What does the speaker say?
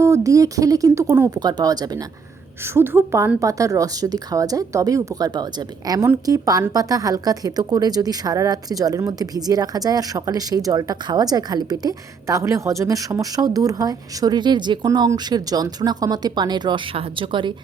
দিয়ে খেলে কিন্তু কোনো উপকার পাওয়া যাবে না। শুধু পান পাতার রস যদি খাওয়া যায় তবেই উপকার পাওয়া যাবে। এমনকি পান পাতা হালকা থেতো করে যদি সারা রাত্রি জলের মধ্যে ভিজিয়ে রাখা যায় আর সকালে সেই জলটা খাওয়া যায় খালি পেটে, তাহলে হজমের সমস্যাও দূর হয়। শরীরের যে কোনো অংশের যন্ত্রণা কমাতে পানের রস সাহায্য করে।